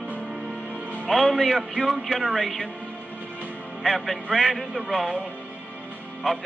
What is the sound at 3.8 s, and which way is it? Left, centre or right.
Speech, centre.